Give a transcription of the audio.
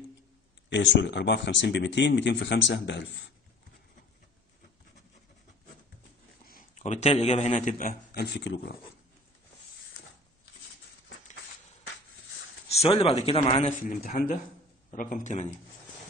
Sorry، 4 في 50 ب200، 200 في 5 ب1000، وبالتالي الإجابة هنا هتبقى 1000 كيلو جرام. السؤال اللي بعد كده معانا في الامتحان ده رقم 8.